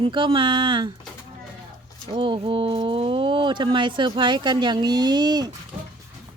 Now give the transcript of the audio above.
ก็มา โอ้โห ทำไมเซอร์ไพรส์กันอย่างนี้